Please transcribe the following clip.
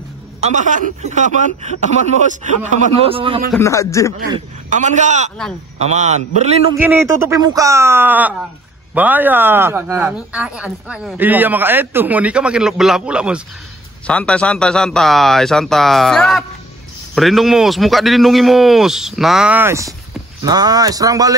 Aman, aman, aman, Bos. Aman, Bos. Kena jeep. Aman nggak? Aman. Aman. Berlindung gini, tutupi muka. Bahaya. Iya, makanya itu Monica makin belah pula, Mus. Santai, santai, santai, santai. Siap. Berlindung, Mus. Muka dilindungi, Mus. Nice. Nice, serang balik.